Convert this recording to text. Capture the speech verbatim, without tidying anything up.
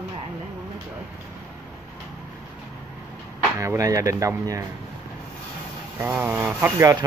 À, bữa nay gia đình đông nha. Có hot girl.